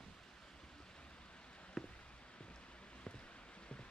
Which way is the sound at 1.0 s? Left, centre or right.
Left.